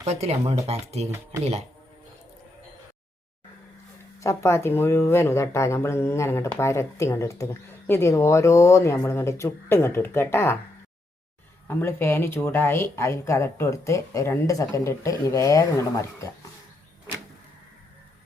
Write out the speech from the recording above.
എളുപ്പത്തിൽ നമ്മളുടെ പരത്തിക്കണം, കണ്ടില്ലേ? ചപ്പാത്തി മുഴുവൻ ഇതട്ടാ നമ്മളിങ്ങനെ അങ്ങോട്ട് പരത്തി കണ്ട് എടുത്തുക. ഇത് ഓരോന്ന് നമ്മളിങ്ങോട്ട് ചുട്ടും ഇങ്ങോട്ട് എടുക്കുക കേട്ടാ. നമ്മൾ ഫാന് ചൂടായി അതിലേക്ക് അതിട്ട് കൊടുത്ത് 2 സെക്കൻഡ് ഇട്ട് ഇനി വേഗം ഇങ്ങോട്ട് മറിക്കുക.